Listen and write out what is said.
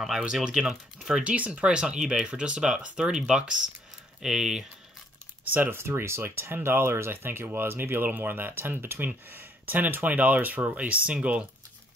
I was able to get them for a decent price on eBay for just about 30 bucks a set of three. So like $10, I think it was, maybe a little more than that. Between $10 and $20 for a single